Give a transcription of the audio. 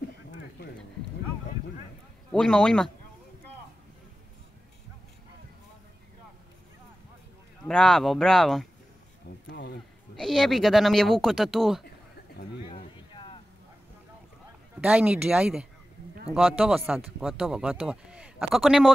Uljma, uljma. Bravo, bravo. E, jebi ga da nam je Vukota tu. Daj Niđi, ajde. Gotovo sad, gotovo, gotovo. A kako nema